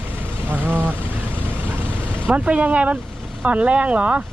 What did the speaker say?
อ๋อ มันเป็นยังไงมันอ่อนแรงเหรอ?